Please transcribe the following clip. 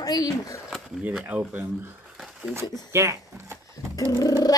Get it open. Get.